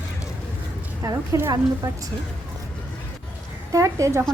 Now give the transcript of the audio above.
তারাও খেলে আনন্দ পাচ্ছে। হাঁটতে হাঁটতে যখন।